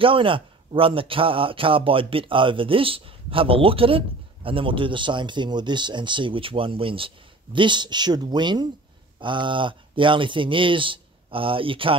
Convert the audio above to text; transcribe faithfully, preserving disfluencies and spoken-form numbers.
Going to run the car carbide bit over this, have a look at it, and then we'll do the same thing with this and see which one wins. This should win. Uh, the only thing is, uh, you can't.